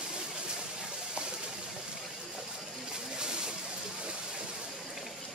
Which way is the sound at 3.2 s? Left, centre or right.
Right.